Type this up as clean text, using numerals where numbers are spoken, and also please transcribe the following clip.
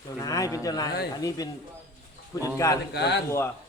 เจ้านายเป็นเจ้านาย อันนี้เป็นผู้จัดการส่วนตัว